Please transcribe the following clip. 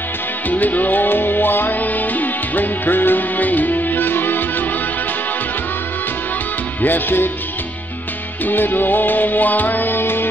Little old wine drinker me. Yes, it's little old wine.